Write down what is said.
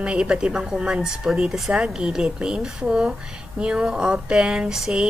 May iba't ibang commands po dito sa gilid. May info, new, open, save.